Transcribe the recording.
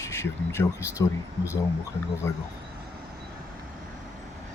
Mieści się w nim dział historii Muzeum Okręgowego.